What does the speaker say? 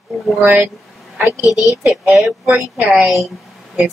One. I get into everything.